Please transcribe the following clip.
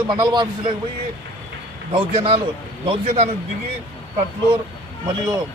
మండలం ఆఫీసులోకి పోయి దౌర్జన్యానికి దిగి కట్లూరు మరియు